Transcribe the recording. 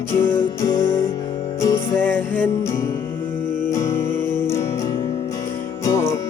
เจอเธอผู้แสนดี มอบ